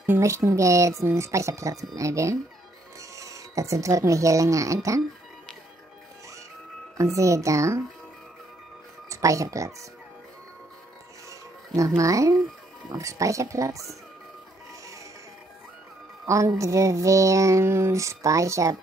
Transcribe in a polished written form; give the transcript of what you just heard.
Möchten wir jetzt einen Speicherplatz wählen. Dazu drücken wir hier länger Enter und sehe da Speicherplatz. Nochmal auf Speicherplatz. Und wir wählen Speicherplatz.